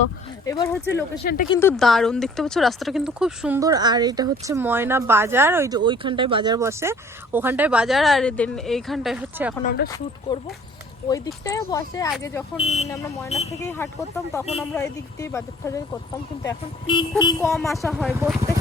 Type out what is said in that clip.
এবার হচ্ছে লোকেশনটা কিন্তু দারুণ, দেখতে পাচ্ছ রাস্তাটা কিন্তু খুব সুন্দর। আর এটা হচ্ছে ময়না বাজার, ওই যে ওইখানটায় বাজার বসে, ওখানটায় বাজার। আর দেন এইখানটায় হচ্ছে এখন আমরা শ্যুট করব। ওই দিকটায় বসে। আগে যখন মানে আমরা ময়না থেকেই হাট করতাম তখন আমরা এই দিক দিয়ে বাজার টাজার করতাম, কিন্তু এখন খুব কম আসা হয়। প্রত্যেক।